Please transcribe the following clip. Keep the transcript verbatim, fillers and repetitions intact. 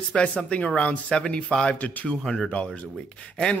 Spend something around seventy-five to two hundred dollars a week. And